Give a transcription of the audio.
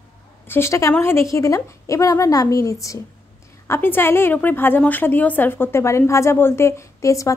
শেষটা কেমন হয় দেখিয়ে দিলাম। এবার আমরা নামিয়ে নিচ্ছি। আপনি চাইলে এর উপরে ভাজা মশলা দিয়েও সার্ভ করতে পারেন। ভাজা বলতে তেজপাতা।